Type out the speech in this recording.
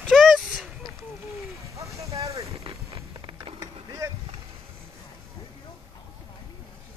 Tschüss.